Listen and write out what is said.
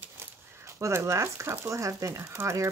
Well, the last couple have been hot air